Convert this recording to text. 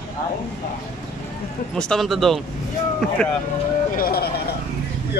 Musta man to dong?